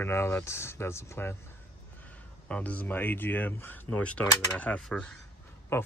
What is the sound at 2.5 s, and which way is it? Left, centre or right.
Speech, centre.